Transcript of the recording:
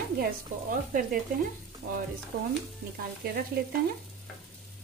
Gas को of कर देते हैं और इसको हम निकाल के रख लेते हैं।